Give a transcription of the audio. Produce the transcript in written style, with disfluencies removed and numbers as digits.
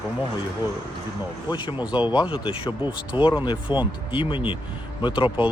Допомогу його відновлення. Хочемо зауважити, що був створений фонд імені митрополита.